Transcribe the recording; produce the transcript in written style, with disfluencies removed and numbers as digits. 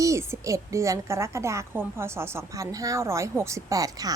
11 เดือนกรกฎาคม พศ 2568 ค่ะ